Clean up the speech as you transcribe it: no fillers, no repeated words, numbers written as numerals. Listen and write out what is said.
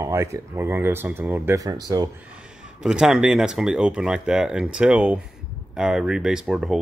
Like it. We're going to go something a little different. So for the time being, that's going to be open like that until I rebaseboard the whole